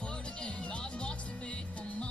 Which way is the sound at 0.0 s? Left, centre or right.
Left.